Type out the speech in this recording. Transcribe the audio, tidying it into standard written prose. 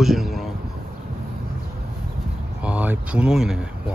보시는구나. 아, 이 분홍이네. 와.